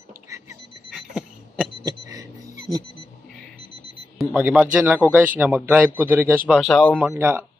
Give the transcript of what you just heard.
Mag-imagine lang ko, guys, nga mag-drive ko diri, guys, ba sao man nga.